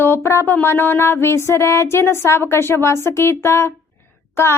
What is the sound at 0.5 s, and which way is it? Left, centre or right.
Speech, left.